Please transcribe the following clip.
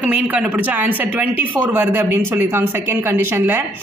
மீன் கண்டுபிடிச்சா ஆன்சர் 24 வருது அப்படின்னு சொல்லியிருக்காங்க செகண்ட் கண்டிஷனில்.